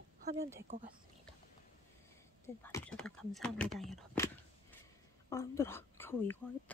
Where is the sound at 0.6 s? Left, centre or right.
Centre.